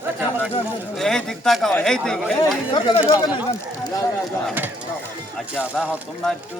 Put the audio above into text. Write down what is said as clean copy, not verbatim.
এই দিক তাকাও, এই দিক। আচ্ছা, দেখো তোমরা একটু।